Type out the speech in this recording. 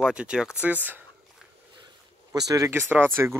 Платите акциз после регистрации.